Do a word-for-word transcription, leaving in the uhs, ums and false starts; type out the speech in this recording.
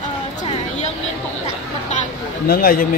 ចាយើងមានកុងតាក់បិទបើក ហ្នឹងហើយយើង។